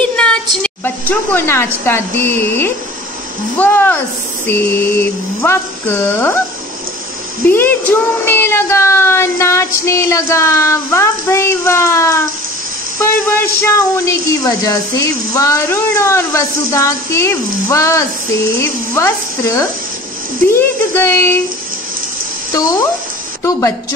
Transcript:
नाचने बच्चों को नाचता देख व सेवक भी झूमने लगा, नाचने लगा। वाह भाई वाह। पर वर्षा होने की वजह से वरुण और वसुधा के व से वस्त्र भीग गए। तो बच्चों।